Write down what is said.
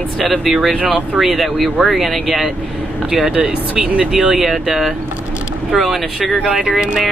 Instead of the original 3 that we were gonna get, you had to sweeten the deal, you had to throw in a sugar glider in there.